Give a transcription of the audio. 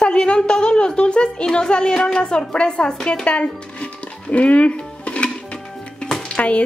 Salieron todos los dulces y no salieron las sorpresas. ¿Qué tal? Ahí